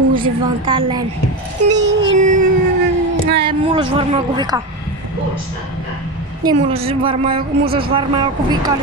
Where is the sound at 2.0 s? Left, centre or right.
Right.